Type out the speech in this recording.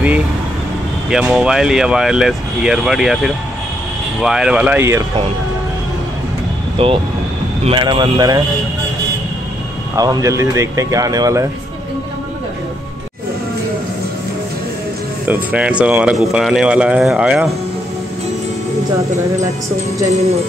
या मोबाइल या wireless earbud या फिर वायर वाला ईयरफोन। तो मैडम अंदर हैं, अब हम जल्दी से देखते हैं क्या आने वाला है। तो फ्रेंड्स अब हमारा कूपन आने वाला है, आया। जा तो रहा, रिलैक्स हो, जेन्युइन।